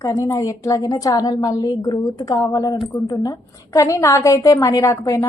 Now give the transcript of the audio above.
కానీ నా ఎట్లాగైనా ఛానల్ మళ్ళీ గ్రోత్ కావాలని అనుకుంటున్నా. కానీ నాకైతే మనీ రాకపోయినా.